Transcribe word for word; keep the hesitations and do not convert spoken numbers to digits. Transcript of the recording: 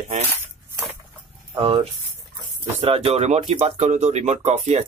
हैं। और दूसरा जो रिमोट की बात करूँ तो रिमोट काफ़ी।